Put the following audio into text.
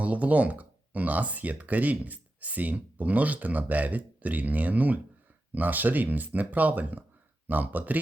Головоломка. У нас є така рівність. 7 помножити на 9 дорівнює 0. Наша рівність неправильна. Нам потрібно.